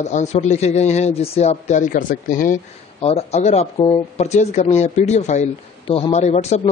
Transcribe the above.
Answer लिखे गए हैं जिससे आप तैयारी कर सकते हैं। और अगर आपको परचेज़ करनी है PDF file तो हमारे व्हाट्सएप।